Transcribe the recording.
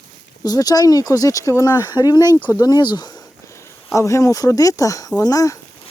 У звичайної козички вона рівненько донизу, а в гемофродита вона.